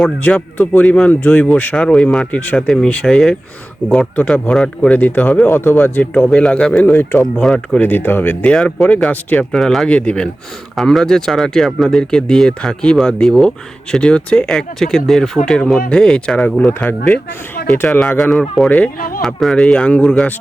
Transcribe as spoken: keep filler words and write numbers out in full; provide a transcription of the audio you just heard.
পর্যাপ্ত পরিমাণ জৈব সার ওই মাটির সাথে মিশাইয়ে গর্তটা ভরাট করে দিতে হবে, অথবা যে টবে লাগাবেন ওই টব ভরাট করে দিতে হবে। দেওয়ার পরে গাছটি আপনারা লাগিয়ে দিবেন। আমরা যে চারাটি আপনাদেরকে দিয়ে থাকি বা দিব সেটি হচ্ছে এক থেকে দেড় ফুটের মধ্যে এই চারাগুলো থাকবে। এটা লাগানোর পরে আপনার এই আঙ্গুর গাছ।